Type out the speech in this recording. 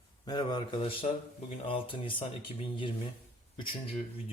Merhaba arkadaşlar. Bugün 6 Nisan 2020 3.